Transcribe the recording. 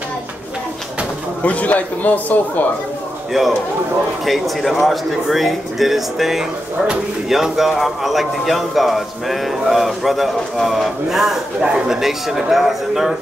Who'd you like the most so far? Yo, KT the Archdegree did his thing. The young God, I like the young gods, man. Brother from the Nation of Gods and Earth.